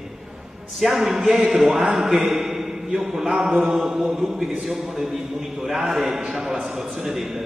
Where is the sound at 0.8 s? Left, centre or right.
Centre.